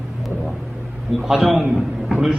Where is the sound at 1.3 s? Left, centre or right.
Centre.